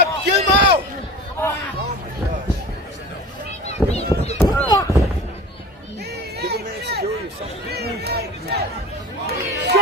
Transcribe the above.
Get him out! Oh my gosh. Give him an insecurity or something.